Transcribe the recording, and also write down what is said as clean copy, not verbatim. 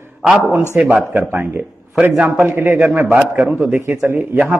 आप उनसे बात कर पाएंगे। फॉर एग्जाम्पल के लिए अगर मैं बात करूं तो देखिए, चलिए यहाँ।